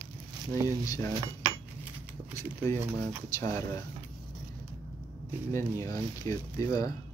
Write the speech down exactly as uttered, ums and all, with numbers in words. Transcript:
Ayun siya. Tapos ito yung mga kutsara. Tignan niyo, ang cute, di ba?